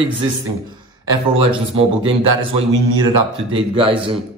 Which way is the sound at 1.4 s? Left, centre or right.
Right.